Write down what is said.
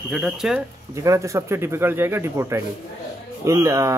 যেটা হচ্ছে যেখানে হচ্ছে সবচেয়ে ডিফিকাল্ট জায়গা depot training. In.